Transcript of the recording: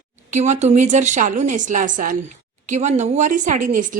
किंवा तुम्ही जर शालू नेसला असाल किंवा नऊवारी साडी नेसली.